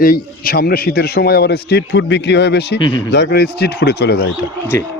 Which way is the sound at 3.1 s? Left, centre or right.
Left.